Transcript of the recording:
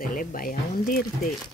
Se les vaya a hundir, sí.